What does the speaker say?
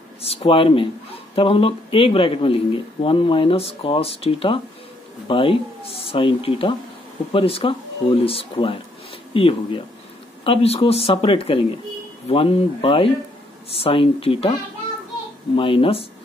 Square में, तब हम लोग एक ब्रैकेट में लिखेंगे 1 minus cos theta by sine theta, ऊपर इसका होल स्क्वायर, ये हो गया। अब इसको सेपरेट करेंगे, 1 by sine theta minus.